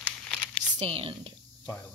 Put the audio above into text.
Stand. File.